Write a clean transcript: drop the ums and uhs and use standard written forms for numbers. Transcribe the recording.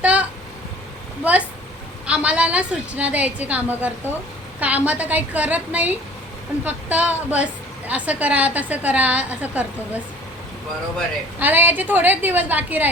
तर बस आम्हाला ना सूचना द्यायची कामं करतो. कामं तर काही करत नाही, पण फक्त बस असं करा, तसं करा, असं करतो बस. बरोबर आहे. आता याचे थोडेच दिवस बाकी राहिले.